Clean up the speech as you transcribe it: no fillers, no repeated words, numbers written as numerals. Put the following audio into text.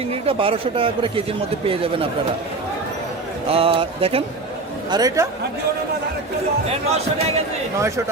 চিংড়িটা 1200 টাকা করে কেজির মধ্যে পেয়ে যাবেন আপনারা। দেখেন, আর এটা 900 টাকা।